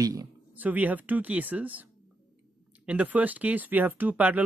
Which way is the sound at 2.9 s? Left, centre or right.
Right.